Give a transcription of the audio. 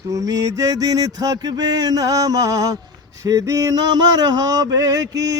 তুমি যেদিন থাকবে না মা, সেদিন আমার হবে কি?